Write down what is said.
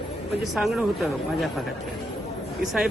म्हणजे सांगणं होतं माझ्या भागातल्या की साहेब.